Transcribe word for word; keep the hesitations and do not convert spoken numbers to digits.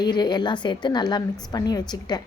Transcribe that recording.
தயிர் எல்லாம் சேர்த்து நல்லா மிக்ஸ் பண்ணி வச்சுக்கிட்டேன்.